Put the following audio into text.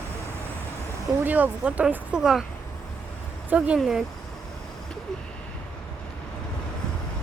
우리가 묵었던 숙소가 저기 있네.